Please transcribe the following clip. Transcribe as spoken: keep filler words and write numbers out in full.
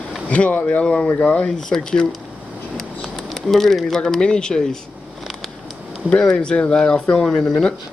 Not like the other one we got, he's so cute. Look at him, he's like a mini cheese. I barely even see him today, I'll film him in a minute.